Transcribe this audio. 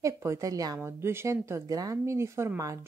E poi tagliamo 200 grammi di formaggio.